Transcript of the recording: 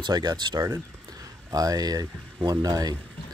Once I got started, when I